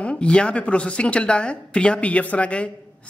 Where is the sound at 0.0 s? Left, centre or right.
Left.